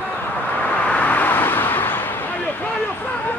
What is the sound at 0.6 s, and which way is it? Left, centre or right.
Vehicle, centre.